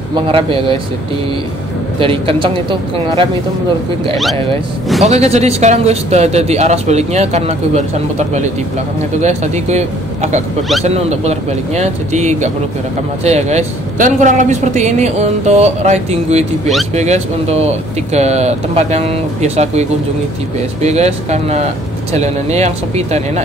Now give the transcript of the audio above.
Mengerem ya guys. Jadi dari kencang itu ke ngerem itu menurut gue nggak enak ya guys. Oke guys, jadi sekarang gue sudah ada di arah sebaliknya karena gue barusan putar balik di belakang itu guys. Tadi gue agak kebablasan untuk putar baliknya, jadi nggak perlu gue rekam aja ya guys. Dan kurang lebih seperti ini untuk riding gue di BSB guys, untuk tiga tempat yang biasa gue kunjungi di BSB guys, karena jalanannya yang sepi dan enak.